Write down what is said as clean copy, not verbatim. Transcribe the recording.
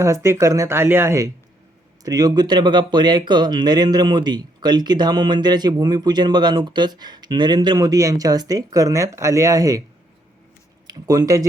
हस्ते करण्यात आले आहे? तर योग्य उत्तर आहे बघा पर्याय क, नरेंद्र मोदी. कल्की धाम मंदिराचे भूमिपूजन बघा नुकतंच नरेंद्र मोदी यांच्या हस्ते करण्यात आले आहे. कोणत्या?